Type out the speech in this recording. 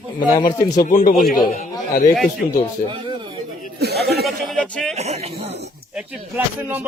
মানে আমার 315 পর্যন্ত আর 21 পর্যন্ত উঠছে। এখন আমরা চলে যাচ্ছি একটি ফ্ল্যাক্সের নম্বর।